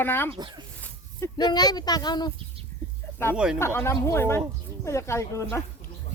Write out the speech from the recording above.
น้ำ นู่นไงไปตักเอานู่น ห้วยนี่ ตักเอาน้ำห้วยไหมไม่จะไกลเกินนะ